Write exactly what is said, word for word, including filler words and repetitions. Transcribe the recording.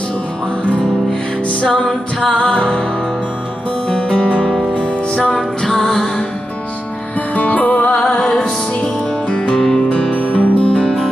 Sometimes, sometimes, oh, I've seen.